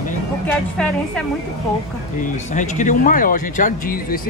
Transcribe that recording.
Porque a diferença é muito pouca. Isso, a gente queria um maior, gente, a diesel. Esse